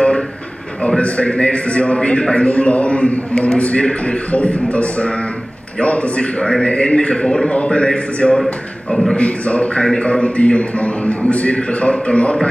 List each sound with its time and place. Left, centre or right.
0.8 s a man's voice: left
6.4 s a man's voice: left